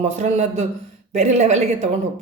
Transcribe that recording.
ಮೊಸರನ್ನದ್ದು ಬೇರೆ ಲೆವೆಲ್ಗೆ ತೊಗೊಂಡು ಹೋಗ್ತದೆ.